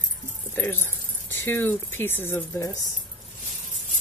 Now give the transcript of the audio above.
But there's two pieces of this.